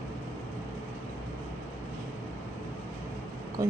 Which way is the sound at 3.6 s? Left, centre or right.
Centre.